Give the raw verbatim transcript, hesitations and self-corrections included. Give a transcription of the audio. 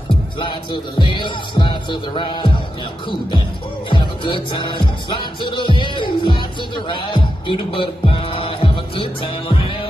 Slide to the left, slide to the right. Now cool down, have a good time. Slide to the left, slide to the right. Do the butterfly, have a good time. Round.